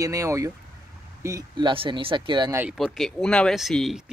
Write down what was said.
Tiene hoyo y las cenizas quedan ahí, porque una vez si